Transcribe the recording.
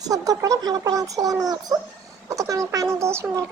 সেদ্ধ করে ভালো করে ছিলে নিয়েছি। এটাকে আমি পানি দিয়ে সুন্দর।